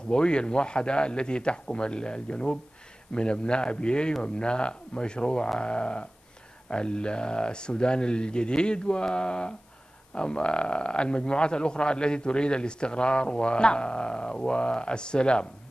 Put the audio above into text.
النخبوية الموحدة التي تحكم الجنوب من أبناء أبيي وأبناء مشروع السودان الجديد والمجموعات الأخرى التي تريد الاستقرار والسلام.